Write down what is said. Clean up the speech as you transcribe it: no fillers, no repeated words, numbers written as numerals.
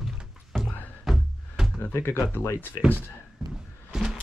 And I think I got the lights fixed.